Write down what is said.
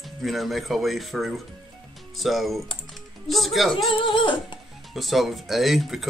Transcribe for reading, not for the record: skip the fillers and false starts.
you know, make our way through. So, Scout. We'll start with A because.